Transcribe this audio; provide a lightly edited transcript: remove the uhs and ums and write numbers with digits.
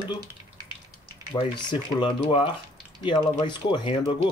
Vai circulando o ar e ela vai escorrendo a gordura.